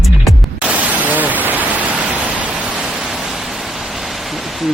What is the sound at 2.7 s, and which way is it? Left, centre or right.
Pink noise, centre.